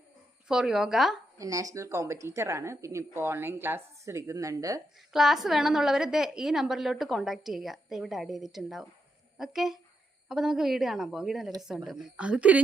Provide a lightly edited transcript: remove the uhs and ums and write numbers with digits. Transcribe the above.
For yoga. National competitor ആണ്. പിന്നെ ഇപ്പോൾ ഓൺലൈൻ ക്ലാസ്സസ് എടുക്കുന്നുണ്ട്. ക്ലാസ് വേണമെന്നുള്ളവർ ദേ ഈ നമ്പറിലോട്ട് കോൺടാക്ട് ചെയ്യുക. ദേ ഇവിടെ ആഡ് ചെയ്തിട്ടുണ്ടാവും. ഓക്കെ, അപ്പോൾ നമുക്ക് വീട് കാണാൻ പോകാം. വീട് നല്ല രസമുണ്ട്. അത് തിരിഞ്ഞു.